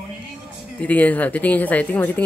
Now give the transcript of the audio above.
Titingin siya sa'yo. Titingin siya sa'yo. Tingin mo, titingin.